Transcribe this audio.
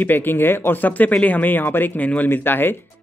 Packing है और सबसे पहले हमें यहाँ पर एक मैनुअल मिलता है।